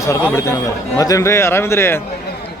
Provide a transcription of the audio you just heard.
ಸಾವಿರ ರೂಪಾಯಿ ಬಿಡ್ತೀನಿ ಅಂದ್ರೆ. ಮತ್ತೇನು ರೀ, ಆರಾಮಿದ್ರಿ?